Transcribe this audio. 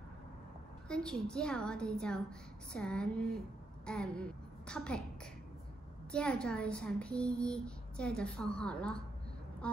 Lunch 之後我哋就上topic，之後再上 PE，之後就放學咯。